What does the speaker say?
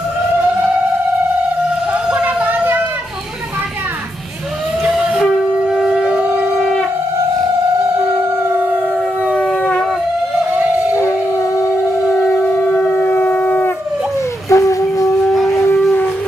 শঙ্খটা বাজা, শঙ্খটা বাজা।